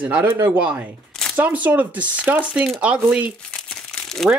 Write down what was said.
I don't know why. Some sort of disgusting, ugly